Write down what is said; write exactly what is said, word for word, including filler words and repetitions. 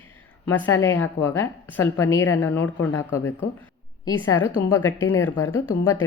ಮಸಾಲೆ ಹಾಕುವಾಗ ಸ್ವಲ್ಪ ನೀರನ್ನು ನೋಡ್ಕೊಂಡು ಹಾಕೋಬೇಕು. ಈ ಸಾರು ತುಂಬ ಗಟ್ಟಿನೂ ಇರಬಾರ್ದು, ತುಂಬ.